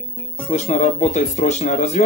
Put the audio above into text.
Слышно, работает строчная развертка.